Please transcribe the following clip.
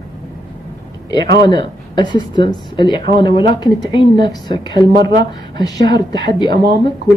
إعانة، assistance، الإعانة، ولكن تعين نفسك هالمرة، هالشهر التحدي أمامك.